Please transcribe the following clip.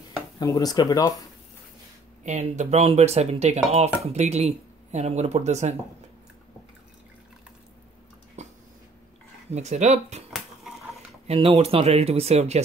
I'm going to scrub it off, and the brown bits have been taken off completely, and I'm going to put this in. Mix it up, and no, it's not ready to be served just.